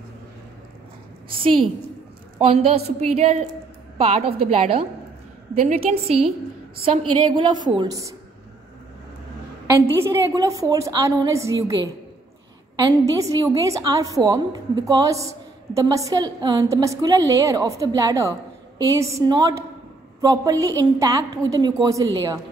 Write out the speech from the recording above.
See on the superior part of the bladder, then we can see some irregular folds, and these irregular folds are known as rugae, and these rugae are formed because the muscular layer of the bladder is not properly intact with the mucosal layer.